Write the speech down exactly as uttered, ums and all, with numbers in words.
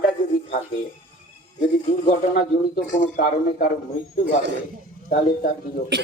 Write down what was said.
যদি থাকে, যদি দুর্ঘটনা জনিত কোনো কারণে কারো মৃত্যু ঘটে, তাহলে তার দু লক্ষ।